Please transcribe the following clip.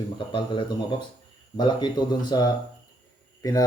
Makapal talaga ito mga paps. Malaki ito doon sa.